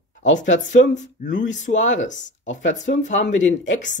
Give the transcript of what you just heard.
Auf Platz 5 Luis Suárez. Auf Platz 5 haben wir den Ex-